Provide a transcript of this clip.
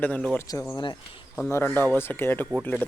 ഇടുന്നുണ്ട് കുറച്ച്, അങ്ങനെ ഒന്നോ രണ്ടോ അവേഴ്സൊക്കെ ആയിട്ട് കൂട്ടിലിടും.